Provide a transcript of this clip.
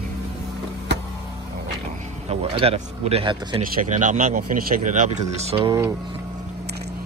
I would have to finish checking it out. I'm not gonna finish checking it out because it's so.